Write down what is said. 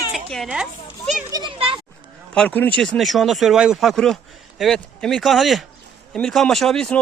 Çekiyoruz. Siz gidin ben. Parkurun içerisinde şu anda Survivor parkuru. Evet Emirkan hadi. Emirkan başarabilirsin.